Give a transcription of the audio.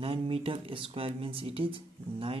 9 meter square means it is 9.